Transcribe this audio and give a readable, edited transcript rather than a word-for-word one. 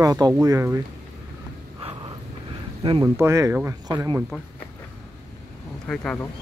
到位啊喂！那門背係樣啊，看下門背，我睇下咯。